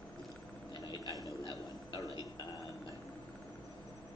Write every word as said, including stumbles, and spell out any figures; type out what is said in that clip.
And I, I know that one. All right. Um,